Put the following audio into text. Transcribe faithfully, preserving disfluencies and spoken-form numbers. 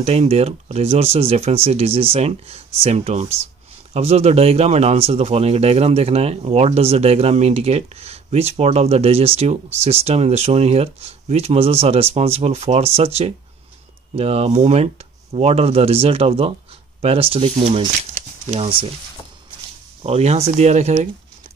Maintain their resources, deficiency, disease and symptoms. Observe the diagram and answer the following. Diagram देखना है। What does the diagram indicate? Which part of the digestive system is shown here? Which muscles are responsible for such a uh, movement? What are the result of the peristaltic movement? यहाँ से और यहाँ से दिया रखा है।